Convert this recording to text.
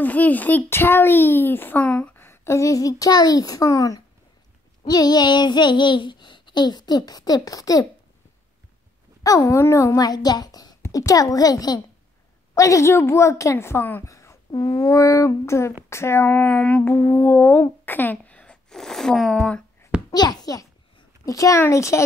This is the Kelly phone. This is the Kelly's phone. Yeah, hey, step, step, step. Oh no, my God. What is your broken phone? Where the broken phone? Yes. The county.